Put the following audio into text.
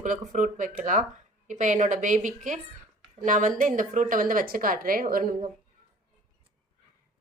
உங்களுக்கு ஃப்ரூட் வைக்கலாம். இப்போ என்னோடய பேபிக்கு நான் வந்து இந்த ஃப்ரூட்டை வந்து வச்சு காட்டுறேன். ஒரு நிமிஷம்.